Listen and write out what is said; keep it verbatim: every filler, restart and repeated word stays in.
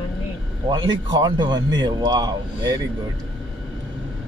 Only count one year. Wow, very good.